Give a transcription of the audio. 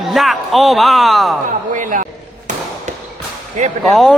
လာအော်ပါ ပွဲလာကဲ ကောင်း။